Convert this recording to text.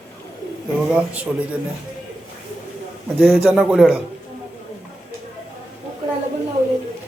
हे बघा, सोले चणे म्हणजे चना कोल्याडा. उकडायला पण लावले.